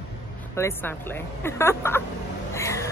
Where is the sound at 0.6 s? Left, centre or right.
Centre.